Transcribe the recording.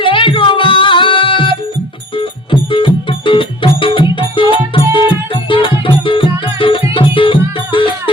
ஏகுவார்.